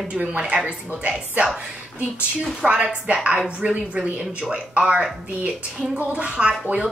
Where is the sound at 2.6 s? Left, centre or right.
Centre.